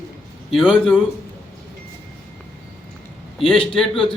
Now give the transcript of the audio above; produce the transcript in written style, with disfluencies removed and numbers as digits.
ఈరోజు ఏ స్టేట్లో.